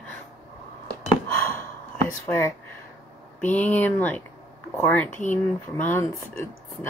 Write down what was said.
I swear, being in like quarantine for months, it's